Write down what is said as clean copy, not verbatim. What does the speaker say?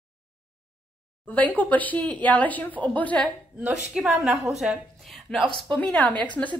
Venku prší, já ležím v oboře, nožky mám nahoře. No a vzpomínám, jak jsme si